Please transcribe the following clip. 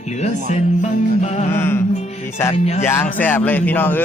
เหลือเส้นบางๆ สีสัน อย่างแซ่บเลยพี่น้องเอ้ย